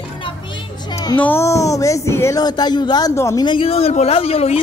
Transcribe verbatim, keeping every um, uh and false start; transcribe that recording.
No, ves si él los está ayudando. A mí me ayudó en el volado y yo lo hice.